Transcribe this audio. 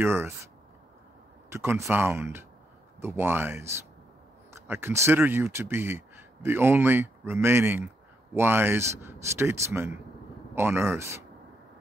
Earth to confound the wise. I consider you to be the only remaining wise statesman on earth.